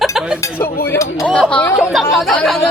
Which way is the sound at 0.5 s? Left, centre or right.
Left.